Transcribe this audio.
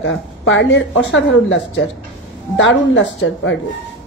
পার্লের অসাধারণ লাস্টার, দারুণ লাস্টার পার্লের।